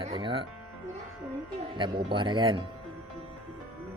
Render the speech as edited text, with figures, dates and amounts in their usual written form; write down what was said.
Tengok. Dah berubah dah kan?